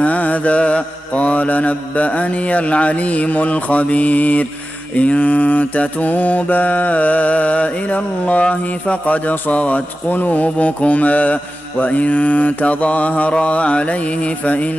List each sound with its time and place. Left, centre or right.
0.0 s mantra: left